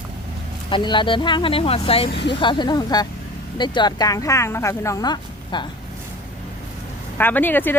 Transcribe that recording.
อันนี้เราเดินทางเข้าในหอดไซพี่ค่ะพี่น้องค่ะ ได้จอดกลางทางเนาะคะพี่น้องเนาะค่ะ ค่ะวันนี้ก็สิ